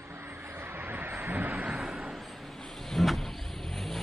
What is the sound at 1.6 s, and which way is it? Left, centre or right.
Vehicle, right.